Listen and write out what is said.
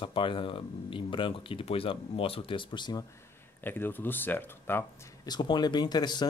Página em branco aqui, depois mostra o texto por cima, é que deu tudo certo, tá? Esse cupom ele é bem interessante.